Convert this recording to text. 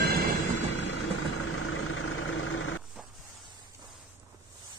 (no speech)